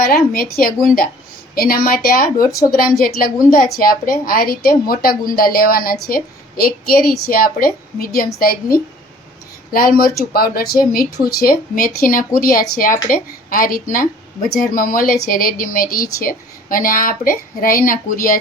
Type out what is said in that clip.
મેથિયા ગુંદા, એના માટે આ 150 ગ્રામ જેટલા ગુંદા છે. આપણે આ રીતે મોટા ગુંદા લેવાના છે. એક કેરી છે આપણે મીડિયમ સાઇઝની, લાલ મરચું પાવડર છે, મીઠું છે, મેથીના કુરિયા છે, આપણે આ રીતના બજારમાં મળે છે રેડીમેડ એ છે, અને આ આપણે રાઈના કુરિયા.